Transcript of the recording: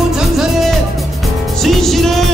참사의 진실을.